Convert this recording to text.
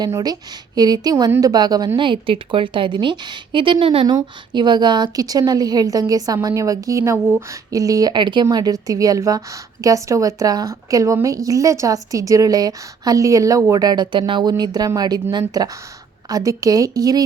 ನೋಡಿ, ಈ ರೀತಿ ಒಂದು ಭಾಗವನ್ನು ಎತ್ತಿಟ್ಕೊಳ್ತಾ ಇದ್ದೀನಿ. ಇದನ್ನು ನಾನು ಇವಾಗ ಕಿಚನಲ್ಲಿ ಹೇಳ್ದಂಗೆ ಸಾಮಾನ್ಯವಾಗಿ ನಾವು ಇಲ್ಲಿ ಅಡುಗೆ ಮಾಡಿರ್ತೀವಿ ಅಲ್ವಾ, ಗ್ಯಾಸ್ ಸ್ಟವ್ ಹತ್ರ ಕೆಲವೊಮ್ಮೆ ಇಲ್ಲೇ ಜಾಸ್ತಿ ಜಿರಳೆ ಅಲ್ಲಿ ಎಲ್ಲ ಓಡಾಡುತ್ತೆ ನಾವು ನಿದ್ರೆ ಮಾಡಿದ ನಂತರ. ಅದಕ್ಕೆ ಈ ರೀತಿ.